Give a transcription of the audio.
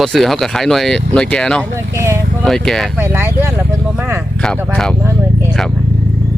บ่ซื้อเขาก็ขายหน่วยแก่เนาะ หน่วยแก่เพราะว่า หน่วยแก่ ไปหลายเดือนแล้วเพิ่นบ่มา ครับ ก็ว่า ครับ สิมาหน่วยแก่ ครับ